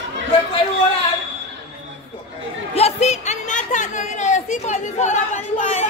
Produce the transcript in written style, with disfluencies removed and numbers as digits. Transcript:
You see, and in that time, you know, you see, boys, it's all up on the boy.